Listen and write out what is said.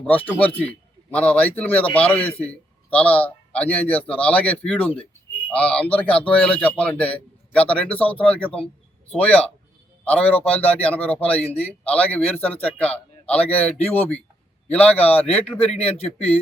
భ్రష్టుపరిచి మన రైతుల మీద భారం వేసి చాలా అన్యాయం చేస్తున్నారు. అలాగే ఫీడ్ ఉంది. అందరికీ అర్థమయ్యేలా చెప్పాలంటే గత 2 సంవత్సరాల క్రితం సోయా 60 రూపాయలు దాటి 80 రూపాయలు అయ్యింది. అలాగే వేరుశెనగ చెక్క, అలాగే డిఓబి ఇలాగా రేట్లు పెరిగినాయి అని చెప్పి.